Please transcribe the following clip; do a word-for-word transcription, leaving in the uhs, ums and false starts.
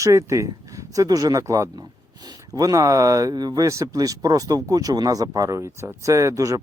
Сушити це дуже накладно. Вона висиплеш просто в кучу, вона запарується. Це дуже.